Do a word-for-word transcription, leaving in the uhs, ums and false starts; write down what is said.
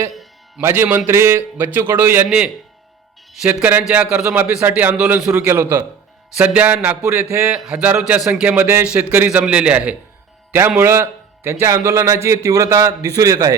माजी मंत्री बच्चू कडू यांनी शेतकऱ्यांच्या कर्जमाफीसाठी आंदोलन सुरू केलं होतं. सध्या नागपूर येथे हजारोच्या संख्येमध्ये शेतकरी जमलेले आहे, त्यामुळं त्यांच्या आंदोलनाची तीव्रता दिसून येत आहे.